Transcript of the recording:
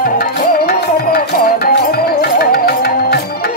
Govinda Gopala.